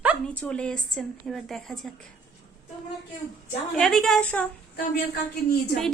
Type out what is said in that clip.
তিনি চলে এসছেন, এবার দেখা যাক। তোমরা কেউ যাও না। এদিকে আসো। তো আমি আর কাকে নিয়ে যাব?